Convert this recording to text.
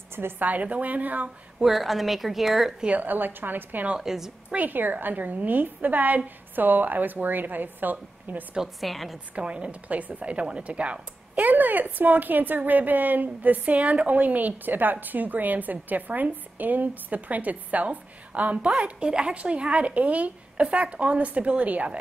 To the side of the Wanhao, where on the MakerGear, the electronics panel is right here underneath the bed, so I was worried if I felt, you know, spilled sand, it's going into places I don't want it to go. In the small cancer ribbon, the sand only made about 2 grams of difference in the print itself, but it actually had a effect on the stability of it.